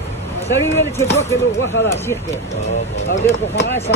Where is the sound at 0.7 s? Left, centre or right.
Centre.